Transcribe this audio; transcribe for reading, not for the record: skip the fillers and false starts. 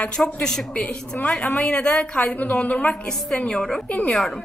Yani çok düşük bir ihtimal ama yine de kaydımı dondurmak istemiyorum. Bilmiyorum.